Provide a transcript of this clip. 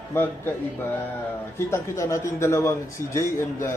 Magkaiba. Kitang-kita natin dalawang si Jay and